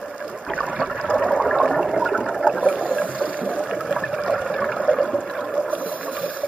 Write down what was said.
(no speech)